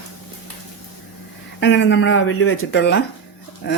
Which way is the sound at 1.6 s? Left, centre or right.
Centre.